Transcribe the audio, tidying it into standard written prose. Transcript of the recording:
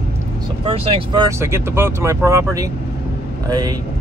So first things first, I get the boat to my property. I